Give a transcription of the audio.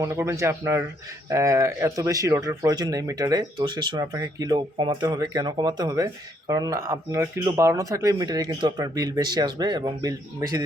মনে করবেন যে আপনার এত বেশি লোডের প্রয়োজন নেই মিটারে, তো সে সময় আপনাকে কিলো কমাতে হবে। কেন কমাতে হবে? কারণ আপনার কিলো বাড়ানো থাকলে মিটারে কিন্তু আপনার বিল বেশি আসবে এবং বিল বেশি।